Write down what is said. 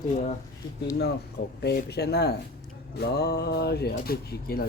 Sib tw noj qaum qe peb saib na. Lom zem ob tug tsis kev lom.